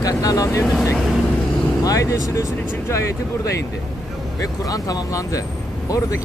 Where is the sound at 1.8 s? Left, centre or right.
Left.